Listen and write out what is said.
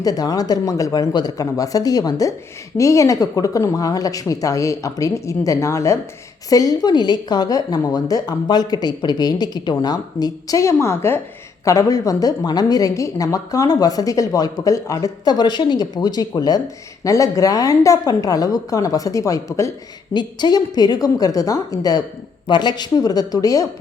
இந்த தான தர்மங்கள் வழங்குவதற்கான வசதியை வந்து நீ எனக்கு கொடுக்கணும் மகாலட்சுமி தாயே அப்படின்னு இந்த நாளை செல்வ நிலைக்காக நம்ம வந்து அம்பாள் கிட்ட இப்படி வேண்டிக்கிட்டோன்னா நிச்சயமாக கடவுள் வந்து மனமிறங்கி நமக்கான வசதிகள் வாய்ப்புகள் அடுத்த வருஷம் நீங்கள் பூஜைக்குள்ளே நல்ல கிராண்டாக பண்ணுற அளவுக்கான வசதி வாய்ப்புகள் நிச்சயம் பெருகுங்கிறது தான் இந்த வரலட்சுமி விரதத்துடைய.